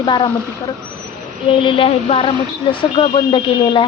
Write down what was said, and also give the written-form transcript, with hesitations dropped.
बारामतीकर यायलेले आहेत. बारामतीतलं सगळं बंद केलेलं आहे.